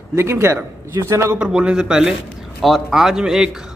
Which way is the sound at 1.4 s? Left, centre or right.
Centre.